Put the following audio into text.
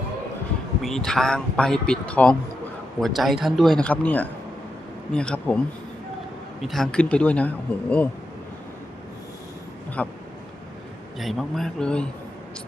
มีทางไปปิดทองหัวใจท่านด้วยนะครับ เนี่ยครับผม มีทางขึ้นไปด้วยนะ โอ้โห นะครับ ใหญ่มากๆเลย